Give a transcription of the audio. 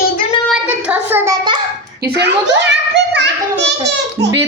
বেদুনের মতো ঠসা দাদা। কিসের মতো?